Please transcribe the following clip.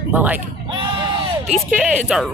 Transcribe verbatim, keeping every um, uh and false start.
But like, these kids are